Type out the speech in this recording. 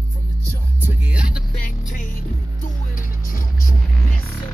From the jump, took it out the back cave and threw it in the trunk.